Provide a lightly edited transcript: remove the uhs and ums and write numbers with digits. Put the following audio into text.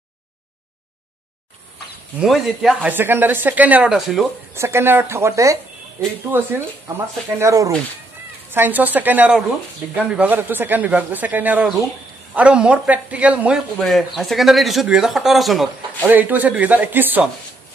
মই যেতিয়া higher secondary second ইয়াৰত আছিলোঁ, ছেকেণ্ড ইয়াৰত থাকোঁতে এইটো আছিল আমাৰ ছেকেণ্ড ইয়াৰৰ ৰুম, ছায়েন্সৰ ছেকেণ্ড ইয়াৰৰ ৰুম, বিজ্ঞান বিভাগৰ এইটো ছেকেণ্ড ইয়াৰৰ ৰুম। আৰু মোৰ প্ৰেক্টিকেল মই হায়াৰ ছেকেণ্ডাৰী দিছোঁ 2017 চনত আৰু এইটো হৈছে 2021 চন।